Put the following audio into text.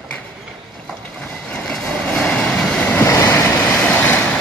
(no speech)